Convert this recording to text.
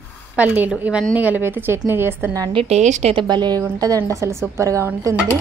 పల్లీలు ఇవన్నీ కలిపి అయితే చట్నీ చేస్తున్నా అండి. టేస్ట్ అయితే భలే ఉంటుందండి, అసలు సూపర్గా ఉంటుంది.